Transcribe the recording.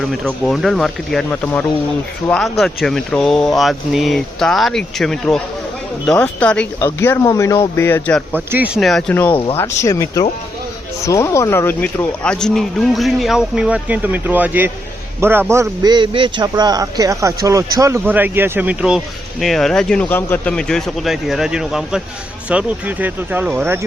મિત્રો, ગોંડલ માર્કેટ યાર્ડમાં તમારું સ્વાગત છે. મિત્રો, આજની તારીખ છે મિત્રો 10 તારીખ, 11મો મહિનો 2025ને આજનો વાર છે મિત્રો સોમવારના રોજ. મિત્રો, આજની ડુંગળીની આવકની વાત કરીએ તો મિત્રો, આજે બરાબર બે બે છાપરા આખે આખા છલો છલ ભરાઈ ગયા છે મિત્રો. ને હરાજીનું કામકાજ તમે જોઈ શકો છો, અહીંથી હરાજીનું કામકાજ શરૂ થયું છે. તો ચાલો હરાજી.